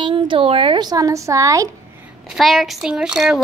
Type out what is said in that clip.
Doors on the side. Fire extinguisher.